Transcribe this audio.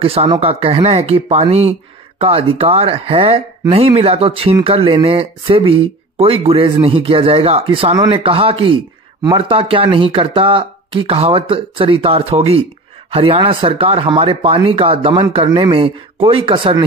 किसानों का कहना है कि पानी का अधिकार है, नहीं मिला तो छीन कर लेने से भी कोई गुरेज नहीं किया जाएगा। किसानों ने कहा कि मरता क्या नहीं करता की कहावत चरितार्थ होगी। हरियाणा सरकार हमारे पानी का दमन करने में कोई कसर नहीं।